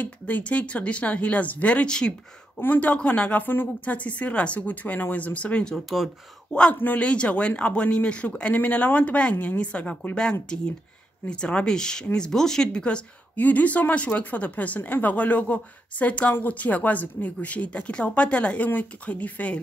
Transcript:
They take traditional healers very cheap. Umuntu wakhona akafuni ukukuthatha serious ukuthi wena wenza umsebenzi wocodo. U-acknowledge when abona imehluko. And mina la bantu bayanginyanyisa kakhulu, bayangidina. And it's rubbish and it's bullshit because you do so much work for the person. Emva kwaloko secanga ukuthi uyakwazi ukunegotiate, ke tla o patela e nngwe ke kgwedi fela.